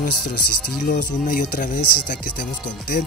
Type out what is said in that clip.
Nuestros estilos una y otra vez hasta que estemos contentos.